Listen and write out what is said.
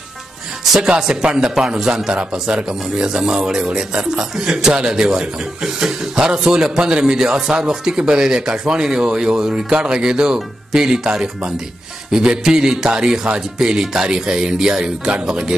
څه کاسې پنډ د پاڼو ځان ته را په سر کړم، نو یا زما وړې وړې ترخه چاله دې ورکړم. هره سوله 15 مې دی او سهار وختي کې به د کاشوانې یو ریکارډ غږېده پیلی تاریخ باندې، وی بیا پیلی تاریخ، آج پیلی تاریخ ہے انډیا ریکارډ به غږېده.